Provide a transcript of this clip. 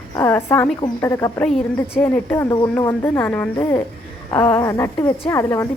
சாமி கும்பிட்டதுக்கப்புறம் இருந்துச்சேன்னுட்டு அந்த ஒன்று வந்து நான் வந்து நட்டு வச்சேன். அதில் வந்து.